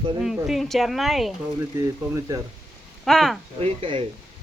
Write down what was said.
3-4 नाही. 2:45, 3:45. हा. हे काय?